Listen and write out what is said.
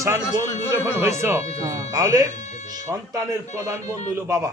বন্ধু যখন হয়েছ, তাহলে সন্তানের প্রধান বন্ধু হলো বাবা।